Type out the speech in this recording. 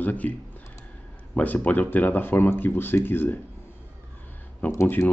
Aqui. Mas você pode alterar da forma que você quiser. Então, continua.